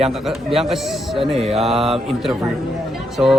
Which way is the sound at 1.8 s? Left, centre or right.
Centre.